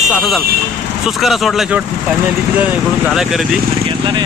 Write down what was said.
असं झालं, सुस्कारा सोडला शेवट. फायनली तिथं इकडून झालाय खरेदी. घेतला नाही.